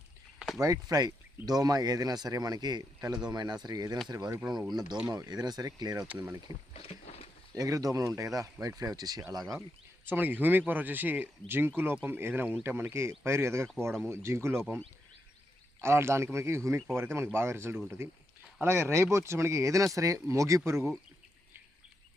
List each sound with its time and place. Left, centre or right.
0.6 s speech: right
4.1 s speech: right
4.7 s speech: right
5.0 s speech: right
6.5 s speech: right
7.5 s speech: right
9.4 s speech: centre
10.1 s speech: right
15.8 s speech: right